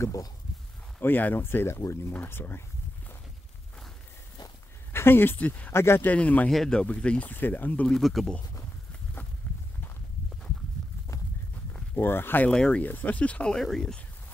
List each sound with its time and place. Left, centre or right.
0.0 s speech: left
1.0 s speech: left
4.9 s speech: left
6.1 s speech: centre
6.5 s speech: centre; by 7.8 s left
7.8 s speech: centre
11.9 s speech: left
12.5 s speech: centre
12.8 s speech: left